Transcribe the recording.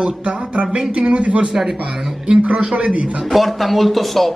Rotta, tra 20 minuti forse la riparano. Incrocio le dita. Porta molto soft.